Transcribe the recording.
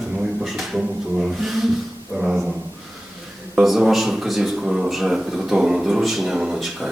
Ну и по шестому тоже по-разному. За вашою вказівкою вже підготовлено доручення, воно чекає.